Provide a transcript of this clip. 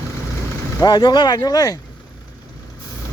เออยกเลยบาดยกเลย